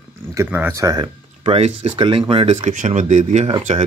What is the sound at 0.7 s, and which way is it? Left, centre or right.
Speech, right.